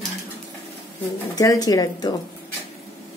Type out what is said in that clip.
जल छिड़क दो।